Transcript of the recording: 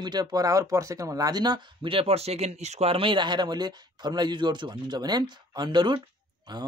Metre per hour पर सेकेन्डमा लाँदिनँ, metre per second स्क्वायरमै राखेर मैले फर्मुला युज गर्छु भन्नुहुन्छ भने अन्डर रुट।